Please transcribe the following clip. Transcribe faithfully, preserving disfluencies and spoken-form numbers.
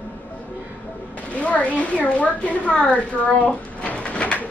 You are in here working hard, girl.